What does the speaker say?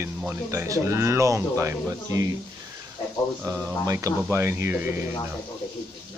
Monetized long time, but my kababayan here in